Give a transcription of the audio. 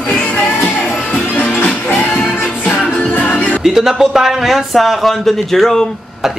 Dito na po tayo ngayon sa condo ni Jerome at